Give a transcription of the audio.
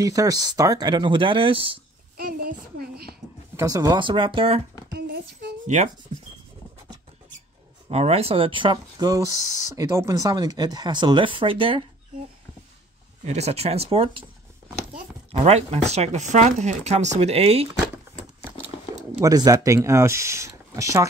Peter Stark. I don't know who that is. And this one. It comes with Velociraptor. And this one. Yep. Alright, so the truck goes, it opens up and it has a lift right there. Yep. It is a transport. Yep. Alright, let's check the front. It comes with a, what is that thing? A shock.